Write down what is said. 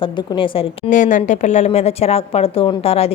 సర్దుకునేసరికి. ఏంటంటే పిల్లల మీద చిరాకు పడుతూ ఉంటారు. అది.